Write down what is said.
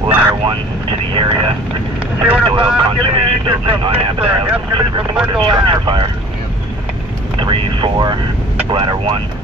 Ladder 1 to the area of the Doyle Conservation Building on Abbott Ave for the reported structure fire. 3, 4, ladder 1.